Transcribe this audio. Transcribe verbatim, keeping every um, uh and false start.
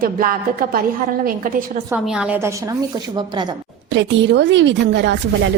Black. ఇక పరిహారంలో వెంకటేశ్వర స్వామి ఆలయ దర్శనం మీకు శుభప్రదం. ప్రతిరోజు ఈ విధంగా రాశి ఫలాలు.